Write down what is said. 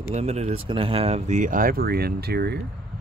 Limited is going to have the ivory interior.